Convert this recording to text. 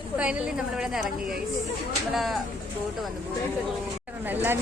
Finally നമ്മളിവിടെ നിന്ന് ഇറങ്ങി ഗൈസ്. നമ്മളെ ബോട്ട് വന്നു. എല്ലാം.